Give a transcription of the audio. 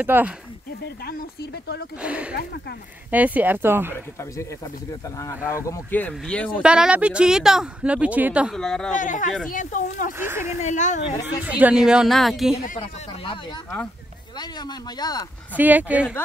Todas. Es verdad, no sirve todo lo que come el Macama. Es cierto. Pero es que esta bicicleta la han agarrado como quieren, viejos. Pero los bichitos, los bichitos. Pero es asiento uno así se viene de lado. Yo ni veo nada aquí. Para sacar más, ¿ah? El aire más desmayada. Sí, es que.